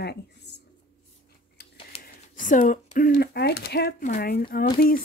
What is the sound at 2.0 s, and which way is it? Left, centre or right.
Speech, left.